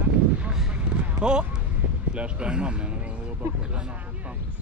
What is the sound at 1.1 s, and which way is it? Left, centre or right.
Speech, right.